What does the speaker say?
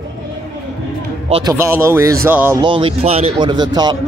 Otavalo is Lonely Planet, one of the top